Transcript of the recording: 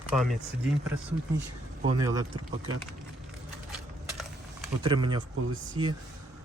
Пам'ять сидінь присутній, повний електропакет. Утримання в полосі.